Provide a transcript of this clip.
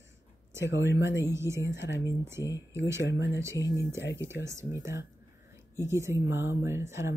제가 얼마나 이기적인 사람인지, 이것이 얼마나 죄인인지 알게 되었습니다. 이기적인 마음을 사람